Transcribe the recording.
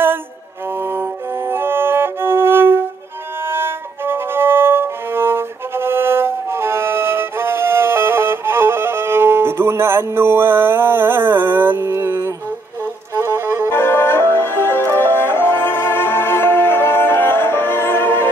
بدون عنوان.